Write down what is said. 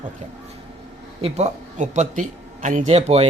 Okay, ഇപ്പോൾ 35.